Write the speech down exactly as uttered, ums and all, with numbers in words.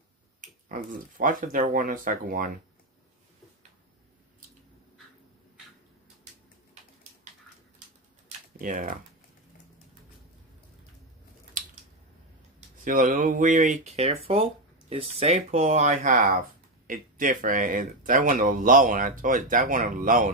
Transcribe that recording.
I'll watch the third one and second one. Yeah. See, like, really careful. The same pool I have. It's different, and that one alone, I told you, that one alone.